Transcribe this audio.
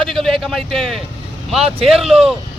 మాదిగలు ఏకమైతే మా చేరులు.